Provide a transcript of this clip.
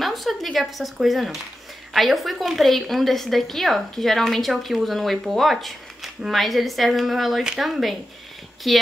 Mas eu não sou de ligar pra essas coisas, não. Aí eu fui e comprei um desse daqui, ó, que geralmente é o que usa no Apple Watch, mas ele serve no meu relógio também, que